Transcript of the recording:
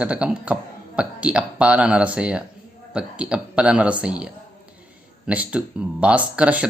Shatakam Pakki Appala Narasayya, Pakki Appala Narasayya. Next Bhaskara.